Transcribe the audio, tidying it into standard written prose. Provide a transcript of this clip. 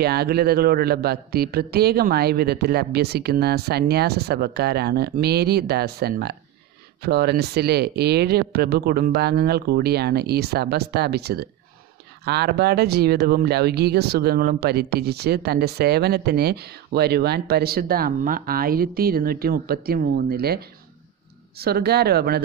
വ്യാകുലതകളോടുള്ള ഭക്തി പ്രത്യേകമായ വിധത്തിൽ അഭ്യസിക്കുന്ന സന്യാസ സഭക്കാരാണ് മേരി ദാസന്മാർ. ഫ്ലോറൻസിലെ 7 പ്രഭു കുടുംബാംഗങ്ങൾ കൂടിയാണ് ഈ സഭ സ്ഥാപിച്ചത്. ആർഭാട ജീവിതവും ലൗകിക സുഖങ്ങളും പരിത്യജിച്ച് തന്റെ സേവനത്തിന് വരുവാൻ പരിശുദ്ധ അമ്മ 1233 സ്വർഗാരോപണ.